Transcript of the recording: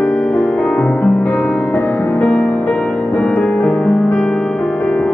(no speech)